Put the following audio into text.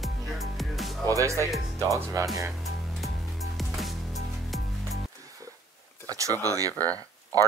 Well, there's like dogs around here. A true believer.